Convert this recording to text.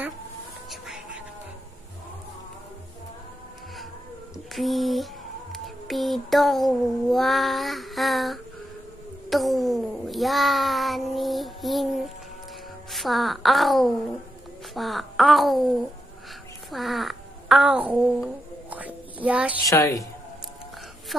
Bidawaha tuyanihim fa'au Syai.